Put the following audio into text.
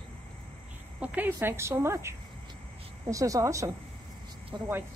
Okay, thanks so much. This is awesome. What do I